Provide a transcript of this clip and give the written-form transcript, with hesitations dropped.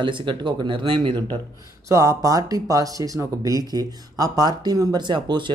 కలిసికట్టుగా ఒక నిర్ణయం మీద ఉంటారు. సో ఆ పార్టీ పాస్ చేసిన ఒక బిల్కి ఆ పార్టీ మెంబర్సే అపోజ్.